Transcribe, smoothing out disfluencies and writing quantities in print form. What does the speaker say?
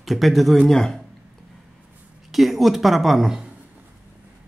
Και 5 εδώ 9. Και ό,τι παραπάνω.